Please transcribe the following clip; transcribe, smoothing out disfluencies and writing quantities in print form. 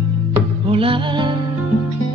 Volar.